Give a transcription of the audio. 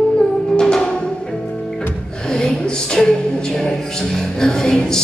Loving strangers, loving.